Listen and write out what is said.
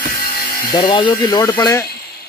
दरवाज़ों की लोड पड़े।